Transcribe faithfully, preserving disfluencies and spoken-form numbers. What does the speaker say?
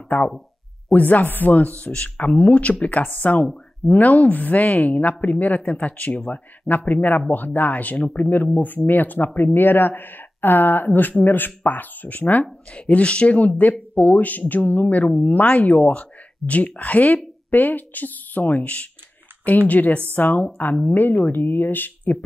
Os avanços, a multiplicação não vem na primeira tentativa, na primeira abordagem, no primeiro movimento, na primeira, uh, nos primeiros passos, né? Eles chegam depois de um número maior de repetições em direção a melhorias e